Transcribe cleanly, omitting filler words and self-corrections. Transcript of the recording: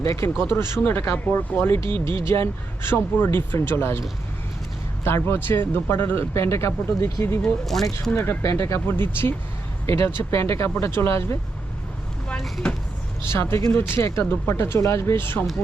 দেখেন কতটা সুন্দর একটা কাপড়, কোয়ালিটি ডিজাইন সম্পূর্ণ ডিফারেন্ট চলে আসবে। তারপর হচ্ছে দোপাট্টার প্যান্টের কাপড়টা দেখিয়ে দিব। অনেক সুন্দর একটা প্যান্টের কাপড় দিচ্ছি। এটা হচ্ছে প্যান্টের কাপড়টা চলে আসবে, সাথে কিন্তু হচ্ছে একটা দোপাট্টা চলে আসবে সম্পূর্ণ।